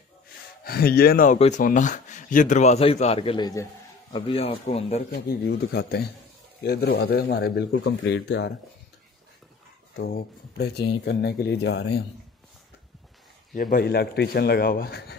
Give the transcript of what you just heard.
ये ना हो कोई सोना ये दरवाज़ा ही उतार के ले जाए। अभी आपको अंदर का भी व्यू दिखाते हैं। ये दरवाजे हमारे बिल्कुल कंप्लीट तैयार है। तो कपड़े चेंज करने के लिए जा रहे हैं हम। ये भाई इलेक्ट्रीशियन लगा हुआ है।